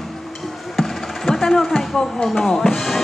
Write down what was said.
綿の最高峰の。